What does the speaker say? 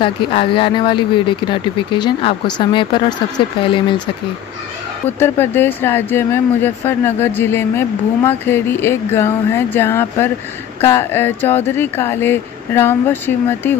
ताकि आगे आने वाली वीडियो की नोटिफिकेशन आपको समय पर और सबसे पहले मिल सके। उत्तर प्रदेश राज्य में मुजफ्फरनगर ज़िले में भूमाखेड़ी एक गांव है, जहां पर चौधरी काले राम व श्रीमती।